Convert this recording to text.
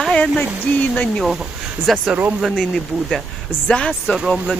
Надії на нього, засоромлений не буде. Засоромлений.